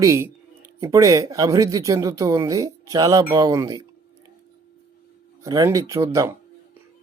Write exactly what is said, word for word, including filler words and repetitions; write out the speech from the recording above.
గుడి ఇప్పుడే అభివృద్ధి చెందుతూ ఉంది. చాలా బాగుంది. రండి చూద్దాం.